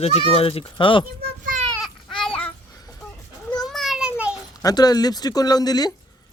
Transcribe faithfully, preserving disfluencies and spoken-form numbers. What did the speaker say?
माझा चिकू, माझा चिकू. हो. आणि तुला लिपस्टिक कोण लावून दिली?